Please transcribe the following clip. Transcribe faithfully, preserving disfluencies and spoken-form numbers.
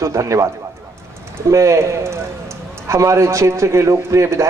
धन्यवाद। मैं हमारे क्षेत्र के लोकप्रिय विधायक।